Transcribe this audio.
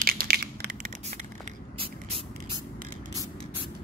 (no speech)